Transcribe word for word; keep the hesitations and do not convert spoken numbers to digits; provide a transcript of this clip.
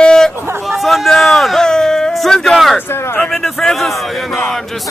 Sundown! Swiftgar! Up into Francis! Oh, you know, I'm just.